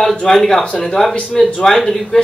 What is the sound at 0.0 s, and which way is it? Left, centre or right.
A man's voice, centre.